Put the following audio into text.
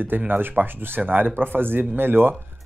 Determinadas partes do cenário para fazer melhor.